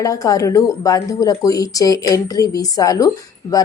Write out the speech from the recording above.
కళాకారులు బంధువులకు ఇచ్చే ఎంట్రీ వీసాలు.